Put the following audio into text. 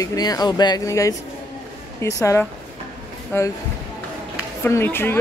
देख रहे हैं और बैग नहीं गाइस, ये सारा फर्नीचर।